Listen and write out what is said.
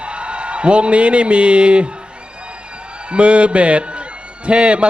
วงนี้นี่มี มือเบส เท่